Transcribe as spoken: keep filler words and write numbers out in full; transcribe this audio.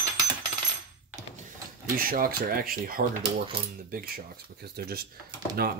These shocks are actually harder to work on than the big shocks because they're just not